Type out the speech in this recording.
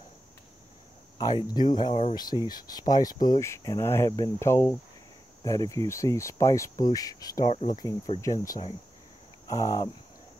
I do, however, see spicebush, and I have been told that if you see spicebush, start looking for ginseng.